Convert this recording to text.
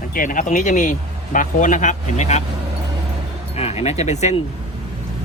สังเกตนะครับ ตรงนี้จะมีบาร์โค้ดนะครับ เห็นไหมครับ เห็นไหมจะเป็นเส้น